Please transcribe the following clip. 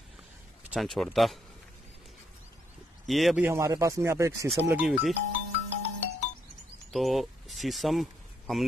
पीछा छोड़ता। ये अभी हमारे पास में यहाँ पे एक शीशम लगी हुई थी, तो शीशम हमने।